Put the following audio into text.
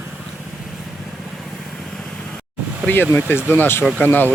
Приєднуйтесь до нашого каналу.